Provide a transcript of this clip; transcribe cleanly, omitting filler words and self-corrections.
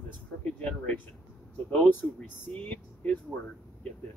This crooked generation. So those who received his word, get this.